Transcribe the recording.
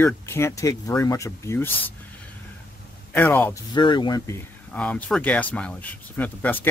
Can't take very much abuse at all. It's very wimpy. It's for gas mileage. So if you want the best